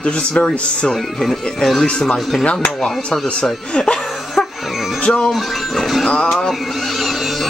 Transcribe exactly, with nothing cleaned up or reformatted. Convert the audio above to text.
They're just very silly, in, at least in my opinion. I don't know why, it's hard to say. And jump, and up.